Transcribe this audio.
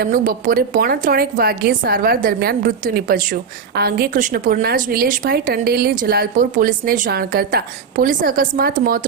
તેમનું બપોરે 2:45 વાગ્યે સારવાર દરમિયાન મૃત્યુ નિપજ્યું. આ અંગે કૃષ્ણપુરના જ નિલેશભાઈ ટંડેલે જલાલપુર પોલીસને જાણ કરતા પોલીસે અકસ્માત મોત.